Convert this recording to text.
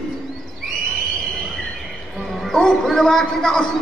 それでは怪我をし。